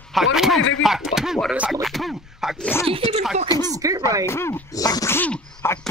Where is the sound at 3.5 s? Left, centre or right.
Centre.